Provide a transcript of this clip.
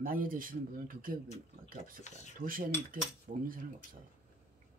많이 드시는 분은 도깨비밖에 없을 거야. 도시에는 이렇게 먹는 사람 없어요.